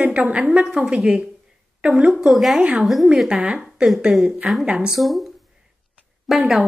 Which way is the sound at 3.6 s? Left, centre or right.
Centre.